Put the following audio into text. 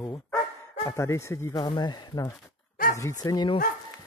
A tady se díváme na zříceninu.